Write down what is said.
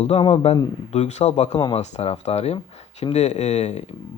Ama ben duygusal bakılmaması taraftarıyım. Şimdi.